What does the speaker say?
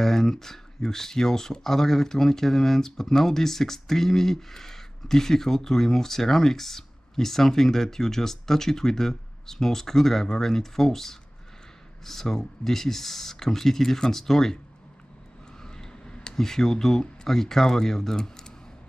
And you see also other electronic elements, but now this extremely difficult to remove ceramics is something that you just touch it with a small screwdriver and it falls. So this is completely different story if you do a recovery of the